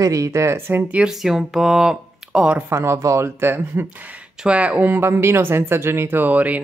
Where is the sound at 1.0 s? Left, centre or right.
Centre.